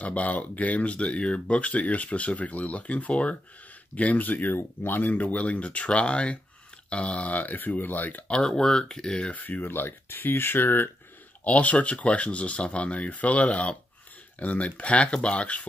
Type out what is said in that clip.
about games that books that you're specifically looking for, games that you're wanting to, willing to try, if you would like artwork, if you would like a t-shirt, all sorts of questions and stuff on there. You fill that out, and then they pack a box